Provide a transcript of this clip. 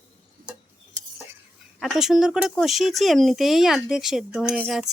এত সুন্দর করে কষিয়েছি, এমনিতেই অর্ধেক সেদ্ধ হয়ে গেছে।